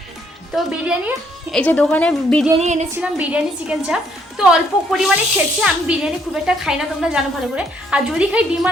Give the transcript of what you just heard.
তো বিরিয়ানি, এই যে দোকানে বিরিয়ানি এনেছিলাম, বিরিয়ানি চিকেন চাপ, তো অল্প পরিমাণে খেয়েছি। আমি বিরিয়ানি খুব একটা খাই না, তোমরা জানো ভালো করে। আর যদি খাই ডিম।